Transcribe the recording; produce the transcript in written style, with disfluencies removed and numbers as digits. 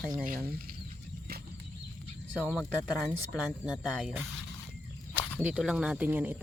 Ngayon. So, magta-transplant na tayo. Dito lang natin yan.